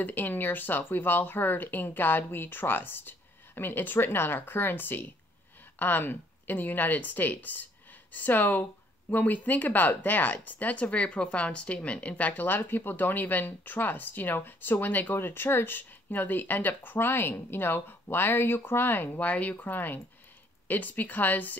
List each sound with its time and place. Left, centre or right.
0.0 s speech: left
19.1 s speech: left